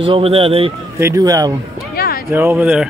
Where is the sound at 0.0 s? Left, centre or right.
Right.